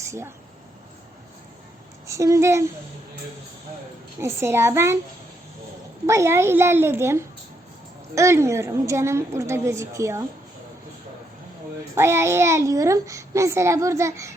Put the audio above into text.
Şimdi mesela ben bayağı ilerledim. Ölmüyorum. Canım burada gözüküyor. Bayağı ilerliyorum. Mesela burada.